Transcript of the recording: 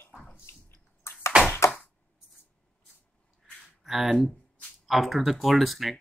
And after the call disconnect,